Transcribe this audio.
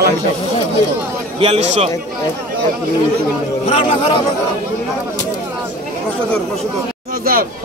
4200।